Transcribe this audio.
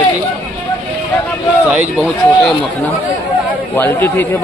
Size बहुत छोटे है मखना, क्वालिटी ठीक है।